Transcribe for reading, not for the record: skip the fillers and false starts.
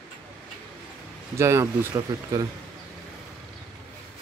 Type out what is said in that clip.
जाएँ आप दूसरा फिट करें।